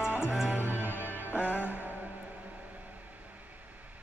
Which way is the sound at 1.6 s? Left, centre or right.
Right.